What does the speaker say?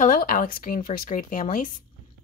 Hello, Alex Green first grade families.